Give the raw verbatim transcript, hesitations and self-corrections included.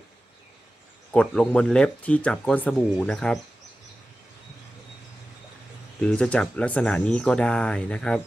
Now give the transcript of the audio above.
กดลงบนเล็บที่จับก้อนสบู่นะครับ หรือจะจับลักษณะนี้ก็ได้นะครับ